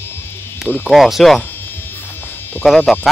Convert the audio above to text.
Tus li ko xwb os. Tus ko tab tom qab.